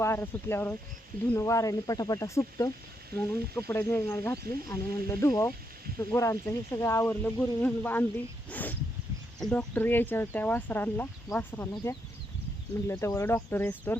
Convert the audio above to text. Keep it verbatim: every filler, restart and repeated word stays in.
वारं सुटल्यावर धुणं वाऱ्याने पटापटा सुकतं, म्हणून कपडे निरम्यात घातली आणि म्हणलं धुवाव. गुरांचं हे सगळं आवरलं, गुरु नेऊन बांधली. डॉक्टर यायच्या त्या वासरांना वासराला द्या म्हटलं, तवर डॉक्टर येस तर.